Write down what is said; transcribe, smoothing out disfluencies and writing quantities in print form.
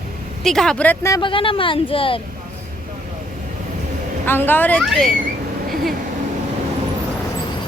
ती घाबरत नाही बघा ना मांजर, अंगावर येते.